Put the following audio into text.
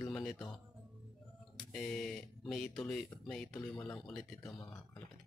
Man ito, eh may ituloy mo lang ulit ito, mga kalapatids.